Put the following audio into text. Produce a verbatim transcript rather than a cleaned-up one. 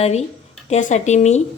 त्यासाठी मी.